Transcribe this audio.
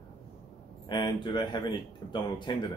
And do they have any abdominal tenderness?